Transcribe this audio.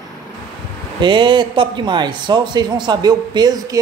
É top demais. Só vocês vão saber o peso que